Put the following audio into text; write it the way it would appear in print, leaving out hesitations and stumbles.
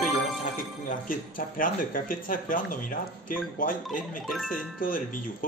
Yo no sé a qué está esperando, es que a qué está esperando. Mirad qué guay es meterse dentro del videojuego.